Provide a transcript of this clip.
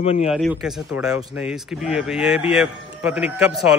नहीं आ रही वो कैसे तोड़ा है उसने। इसकी भी ये भी है, पता नहीं कब साल।